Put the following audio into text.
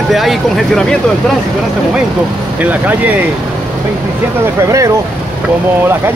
Hay congestionamiento del tránsito en este momento en la calle 27 de febrero, como la calle.